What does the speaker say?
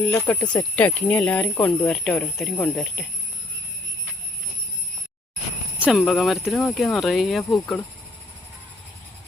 പുല്ലൊക്കെ ഇട്ട് സെറ്റാക്കി. ഇനി എല്ലാവരും കൊണ്ടുവരട്ടെ, ഓരോരുത്തരും കൊണ്ടുവരട്ടെ. ചെമ്പകമരത്തിൽ നോക്കിയാൽ നിറയെ പൂക്കൾ.